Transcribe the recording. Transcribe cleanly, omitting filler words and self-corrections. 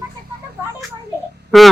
ತಕೊಂಡು ಗೋಡೆಗೆ.